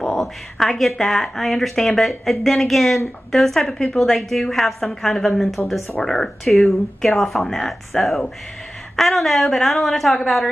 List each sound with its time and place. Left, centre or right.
0.2 s speech: centre
5.6 s speech: left
5.9 s speech: centre